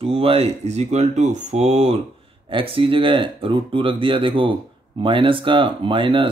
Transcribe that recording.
2y is equal to 4, x की जगह √2 रख दिया, देखो माइनस का माइनस।